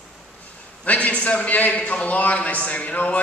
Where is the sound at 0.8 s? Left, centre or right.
Left.